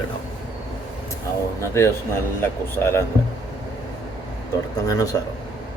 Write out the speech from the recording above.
ആ ഒന്നത്തെ ദിവസം നല്ല കുസാലാണ്, തുടക്കം തന്നെ സാറോ.